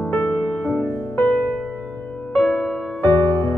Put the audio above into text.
(no speech)